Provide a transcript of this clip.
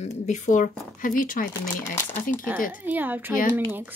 Before, have you tried the mini eggs? I think you did. Yeah, I've tried the mini eggs.